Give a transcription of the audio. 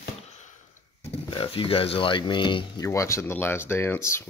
Now, if you guys are like me, you're watching The Last Dance.